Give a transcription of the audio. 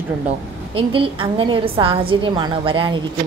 ണ്ടോ? എങ്കിൽ അങ്ങനെയൊരു സാഹചര്യമാണ് വരാനിരിക്കുന്നത്.